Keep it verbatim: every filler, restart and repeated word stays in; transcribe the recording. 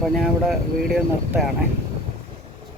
അപ്പോൾ ഞാൻ ഇവിടെ വീഡിയോ നിർത്തുകയാണേ.